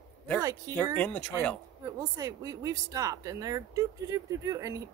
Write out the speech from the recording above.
They're like here. They're in the trail. We'll say we've stopped, and they're doop, doop, doop, doop, doop, and